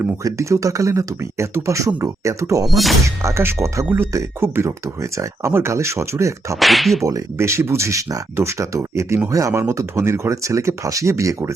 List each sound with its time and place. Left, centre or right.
0.2 s speech: right
2.6 s whip: centre
3.2 s speech: right
3.8 s a man's voice: right
6.6 s whip: centre
7.0 s speech: right